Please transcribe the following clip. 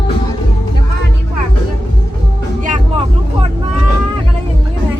แล้วก็อันนี้กว่าคือ อยากบอกทุกคนมากอะไรอย่างนี้ไหม